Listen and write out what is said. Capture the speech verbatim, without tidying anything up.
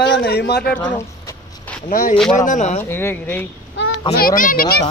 అన్న ఏం మాట్లాడుతున్నావు అన్న? ఏమైందన్నా? ఏ రే ఆమె ఎవరో నీకు తెలుసా?